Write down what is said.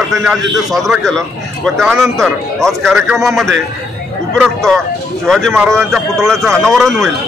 त्यांनी आज इथे साजरा केलं व त्यानंतर आज कार्यक्रमामध्ये उपरोक्त शिवाजी महाराजांच्या पुतळ्याचं अनावरण होईल.